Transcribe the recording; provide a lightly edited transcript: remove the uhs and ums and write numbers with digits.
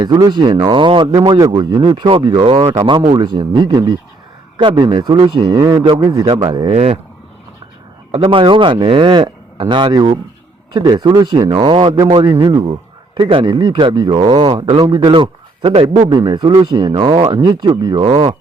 ဆိုလို့ရှိရင်တော့သင်္ဘောရွက်ကိုရင်းနှီးဖြော့ပြီးတော့ဒါမှမဟုတ်လို့ရှိရင်မီးကင်ပြီးကပ်ပေးမယ်ဆိုလို့ရှိရင်ပျောက်ကင်းစေတတ်ပါတယ်အတမယောဂနဲ့အနာတွေကိုဖြစ်တယ်ဆိုလို့ရှိရင်တော့သင်္ဘောသီးနင်းလူကိုထိတ်ကနေလှိဖြတ်ပြီးတော့တလုံးပြီးတလုံးစက်တိုက်ပို့ပေးမယ်ဆိုလို့ရှိရင်တော့အမြင့်ကျွတ်ပြီးတော့။